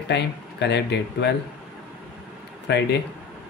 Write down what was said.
Time, correct date 12 Friday.